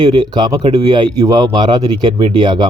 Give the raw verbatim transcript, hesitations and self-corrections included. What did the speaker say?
ഒരു കാമക്കടുവയായി യുവാവ് മാറാതിരിക്കാൻ വേണ്ടിയാകാം.